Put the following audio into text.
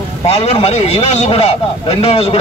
పాల్గొని మరి ఈ రోజు కూడా రెండో రోజు కూడా.